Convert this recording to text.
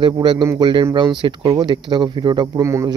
পুরো একদম golden brown set করবো। দেখতে থাকো ভিডিওটা পুরো মনোযোগ।